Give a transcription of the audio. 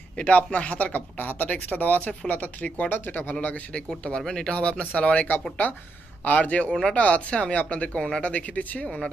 এটা আপনার হাতার কাপড়টা, হাতাটা এক্সট্রা দেওয়া আছে, ফুল হাতা 3/4, যেটা ভালো লাগে সেটাই করতে পারবেন। এটা হবে আপনার সালোয়ারের কাপড়টা। আর যে ওড়নাটা আছে আমি আপনাদেরকে ওড়নাটা দেখিয়ে দিচ্ছি। ওড়নাটা।